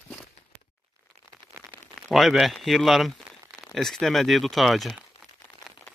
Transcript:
Vay be, yılların eskitemediği dut ağacı.